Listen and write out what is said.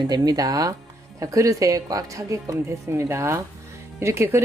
됩니다. 자, 그릇에 꽉 차게끔 됐습니다. 이렇게.